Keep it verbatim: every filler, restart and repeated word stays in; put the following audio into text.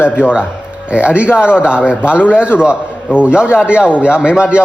လည်းပြောတာအဲအဓိကကတော့ဒါပဲ။ဘာလို့လဲဆိုတော့ဟိုယောက်ျားတစ်ယောက်ကိုဗျာမိန်းမတစ်ယောက်။